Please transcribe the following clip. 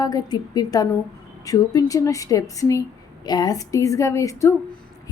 తిప్పి తను చూపించిన స్టెప్స్ని యాజ్ టీజ్గా వేస్తూ.